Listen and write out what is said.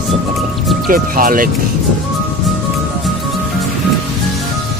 كيف حالك؟